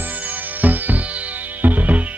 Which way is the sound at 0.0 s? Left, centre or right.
Right.